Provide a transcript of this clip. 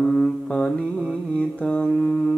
paṇītaṃ,